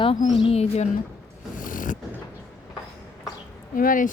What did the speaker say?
হয়নি এই জন্য। এবার।